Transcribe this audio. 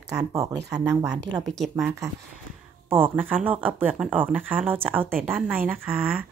การปอกเลยค่ะนางหวานที่เราไปเก็บมาค่ะ ปอกนะคะ ลอกเอาเปลือกมันออกนะคะ เราจะเอาแต่ด้านในนะคะ